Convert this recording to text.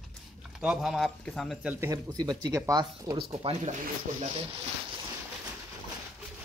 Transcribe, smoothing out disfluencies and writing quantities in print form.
तो अब हम आपके सामने चलते हैं उसी बच्ची के पास और उसको पानी पिला देंगे, उसको हिलाते हैं।